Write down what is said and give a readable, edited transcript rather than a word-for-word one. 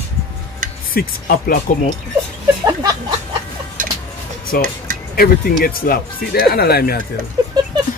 Six apple come up. So everything gets slapped. See there, analyze me I tell.